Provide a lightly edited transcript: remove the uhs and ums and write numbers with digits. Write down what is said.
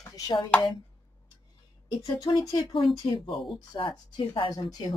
To show you, it's a 22.2 volts, so that's 2200.